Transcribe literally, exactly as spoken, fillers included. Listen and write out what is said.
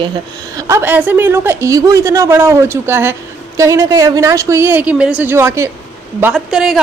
हैं। अब ऐसे में इन लोगों का ईगो इतना बड़ा हो चुका है, कहीं ना कहीं अविनाश को ये है कि मेरे से जो आके बात करेगा।